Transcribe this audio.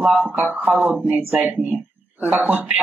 Лапы как холодные задние. Как вот прям.